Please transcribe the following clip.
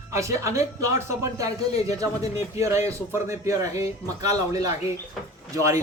असे अनेक प्लॉट्स आपण तयार केले, ज्याच्यामध्ये नेपियर आहे, सुपर नेपियर आहे, मका लावलेला आहे, ज्वारी.